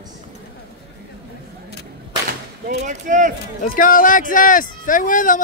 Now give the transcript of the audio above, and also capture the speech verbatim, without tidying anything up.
Go, Alexis! Let's go, Alexis! Stay with him.